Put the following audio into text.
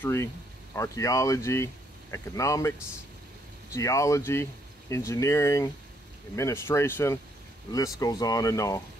History, archaeology, economics, geology, engineering, administration, the list goes on and on.